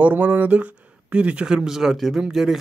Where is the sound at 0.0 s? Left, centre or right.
Right.